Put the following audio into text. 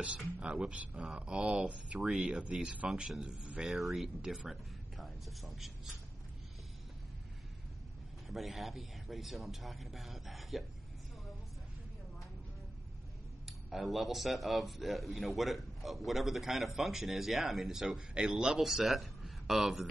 All three of these functions, very different kinds of functions. Everybody happy? Everybody see what I'm talking about? Yep. So a level set can be a line or a plane? A level set of, you know, whatever the kind of function is. Yeah, I mean, so a level set of